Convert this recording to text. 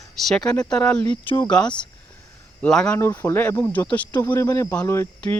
সেখানে তারা লিচু গাছ লাগানোর ফলে এবং যথেষ্ট পরিমাণে ভালো একটি।